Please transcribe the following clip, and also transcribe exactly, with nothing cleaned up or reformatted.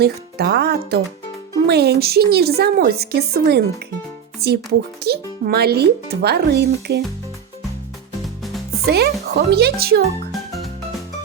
Них тато менші, ніж заморські свинки. Ці пухкі малі тваринки. Це хом'ячок.